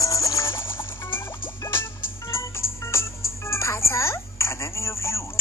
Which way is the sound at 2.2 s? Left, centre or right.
Left.